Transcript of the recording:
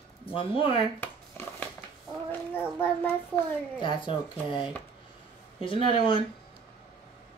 One more. Oh no, but my phone. That's okay. Here's another one.